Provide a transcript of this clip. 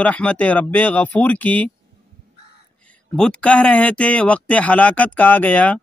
रहमत रब्बे गफ़ूर की। बुत कह रहे थे वक्त हलाकत का आ गया।